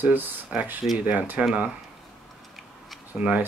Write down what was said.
This is actually the antenna. It's a nice